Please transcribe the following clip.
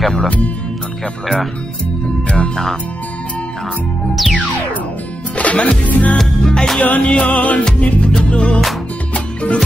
Kepp la, noonu kepp la. Yeah. Man gis naa ay yoon yoon nit ku dëddoo.